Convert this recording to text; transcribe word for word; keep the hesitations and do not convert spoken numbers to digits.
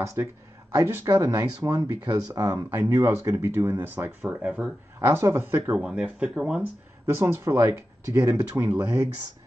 I just got a nice one because um, I knew I was gonna be doing this like forever. I also have a thicker one. They have thicker ones. This one's for like to get in between legs.